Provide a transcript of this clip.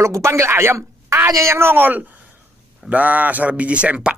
Kalau kupanggil ayam, A-nya yang nongol. Dasar biji sempak.